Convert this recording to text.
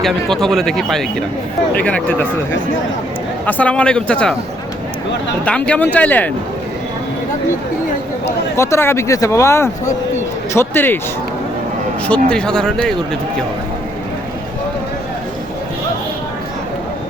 আমি কথা বলে দেখি পাই কিনা। এখানে একটা যাচ্ছে দেখেন। আসসালামু আলাইকুম চাচা, দাম কেমন চাইলেন? কত টাকা বিক্রি হচ্ছে বাবা? 36। 36,000 হলে এই গরুটি বিক্রি হবে।